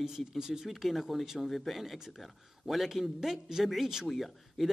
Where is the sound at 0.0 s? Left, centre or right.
Centre.